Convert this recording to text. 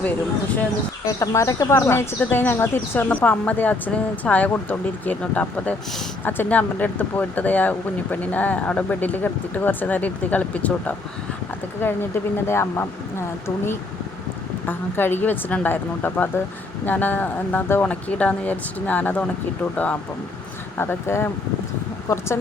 വരും. പക്ഷേ ഏട്ടന്മാരൊക്കെ പറഞ്ഞു വെച്ചിട്ട് ദേ ഞങ്ങൾ തിരിച്ചു വന്നപ്പോൾ അമ്മ ദേ അച്ഛന് ചായ കൊടുത്തോണ്ടിരിക്കുകയായിരുന്നു കേട്ടോ. അപ്പോൾ ദേ അച്ഛന്റെ അമ്മേന്റെ അടുത്ത് പോയിട്ട് ദേ ആ കുഞ്ഞിപ്പെണ്ണിനെ അവിടെ ബെഡിൽ കിടത്തിയിട്ട് കുറച്ച് നേരം ഇരുത്തി കളിപ്പിച്ചു കേട്ടോ. അതൊക്കെ കഴിഞ്ഞിട്ട് പിന്നെ ദേ അമ്മ തുണി കഴുകി വെച്ചിട്ടുണ്ടായിരുന്നു കേട്ടോ. അപ്പോൾ അത് ഞാൻ എന്നത് ഉണക്കിയിടാമെന്ന് വിചാരിച്ചിട്ട് ഞാനത് ഉണക്കിയിട്ടു കേട്ടോ. അപ്പം അതൊക്കെ കുറച്ച്.